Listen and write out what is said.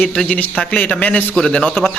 এটা জিনিস থাকলে এটা ম্যানেজ করে দেন, অথবা।